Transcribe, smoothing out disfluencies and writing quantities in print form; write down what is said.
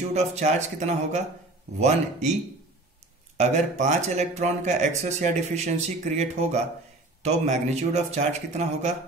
Of charge कितना होगा? 1 E। अगर 5 इलेक्ट्रॉन का एक्सेस या डिफिशियंसी क्रिएट होगा तो magnitude of charge कितना होगा?